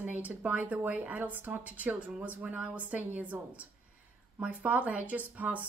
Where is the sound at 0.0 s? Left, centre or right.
Right.